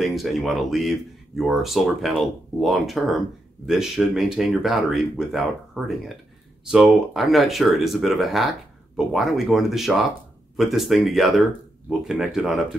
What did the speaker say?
Things and you want to leave your solar panel long term, this should maintain your battery without hurting it. So I'm not sure, it is a bit of a hack, but why don't we go into the shop, put this thing together, we'll connect it on up to